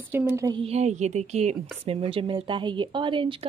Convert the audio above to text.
मिल रही है। ये देखिए इसमें मुझे मिलता है ये ऑरेंज।